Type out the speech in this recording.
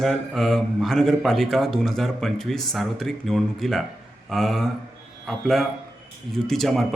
महानगरपालिका 2025 सार्वत्रिक निवडणुकीला आपला युतीच्या मार्फत.